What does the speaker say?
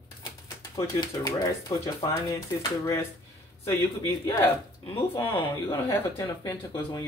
Put you to rest, put your finances to rest. So you could be, yeah, move on. You're going to have a Ten of Pentacles when